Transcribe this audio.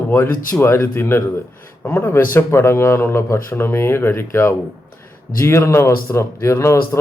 വലിച്ചു വാരി തിന്നരുത്. നമ്മുടെ വിശപ്പടങ്ങാനുള്ള ഭക്ഷണമേ കഴിക്കാവൂ. ജീർണവസ്ത്രം.